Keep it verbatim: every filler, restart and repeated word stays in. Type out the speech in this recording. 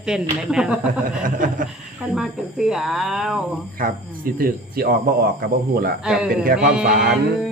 เต้นได้ไหม คันมากก็ซื้อเอา ครับสิถึกสิออกบ่ออกกับบ่ฮู้ล่ะก็เป็นแค่ความฝัน แม่น